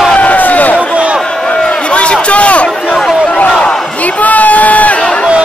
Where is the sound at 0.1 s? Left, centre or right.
Left.